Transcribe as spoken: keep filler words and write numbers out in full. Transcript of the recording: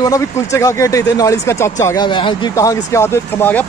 ना अभी कुलचे खा के हटे थे, नाली इसका चाचा आ गया, वह की टांग इसके हाथ में थमा गया।